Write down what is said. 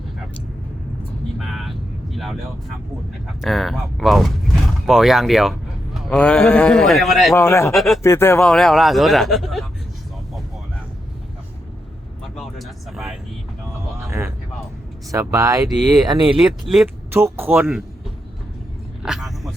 ครับ นี่มาที่ลาวแล้วห้ามพูดนะครับ เว้า เว้าอย่างเดียวเอ้ย เว้าแล้วปีเตอร์เว้าแล้วล่าสุดอ่ะ ต้อนรับสู่สปปลาวนะครับ วัดเบาด้วยนะ สบายดีพี่น้อง เขาบอกห้ามพูดให้เบา สบายดี อันนี้ลิดลิดทุกคน มาทั้งหมด